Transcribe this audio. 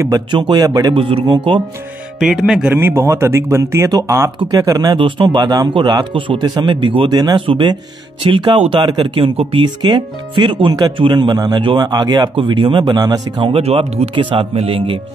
बच्चों को या बड़े बुजुर्गों को पेट में गर्मी बहुत अधिक बनती है, तो आपको क्या करना है दोस्तों, बादाम को रात को सोते समय भिगो देना है, सुबह छिलका उतार करके उनको पीस के फिर उनका चूर्ण बनाना, जो मैं आगे आपको वीडियो में बनाना सिखाऊंगा, जो आप दूध के साथ में लेंगे।